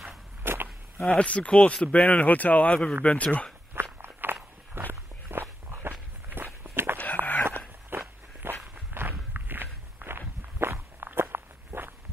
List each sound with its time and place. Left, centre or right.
0.4 s a sound: right
1.0 s speech: left
2.0 s speech: left
4.0 s walk: right
7.0 s a sound: left
7.9 s walk: right